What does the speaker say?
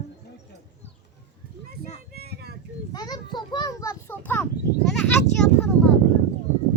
Benim sopam var sopam. Sana aç yaparım abi.